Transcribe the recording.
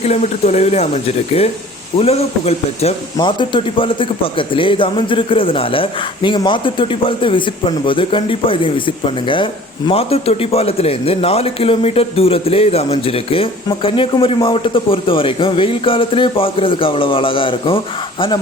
Kilometre தொலைவிலே அமைஞ்சிருக்கு. உலக புகழ்பெற்ற மாத்தூர் தொட்டிப்பாலத்துக்கு பக்கத்திலே இது அமைஞ்சிருக்கிறதுனால நீங்கள் மாத்தூர் தொட்டிப்பாலத்தை விசிட் பண்ணும்போது கண்டிப்பாக இதையும் விசிட் பண்ணுங்கள். மாத்தூர் தொட்டிப்பாலத்திலேருந்து 4 கிலோமீட்டர் தூரத்திலே இது அமைஞ்சிருக்கு. நம்ம கன்னியாகுமரி மாவட்டத்தை பொறுத்த வரைக்கும் வெயில் காலத்திலே பார்க்குறதுக்கு அவ்வளோ அழகாக இருக்கும். ஆனால்